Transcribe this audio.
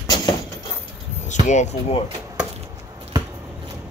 It's 1 for 1.